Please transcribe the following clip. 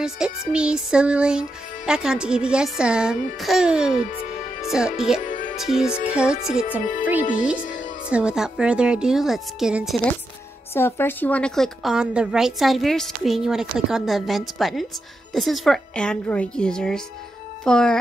It's me, Sillyling, back on to give you guys some codes. So you get to use codes to get some freebies. So without further ado, let's get into this. So first you want to click on the right side of your screen. You want to click on the events buttons. This is for Android users. For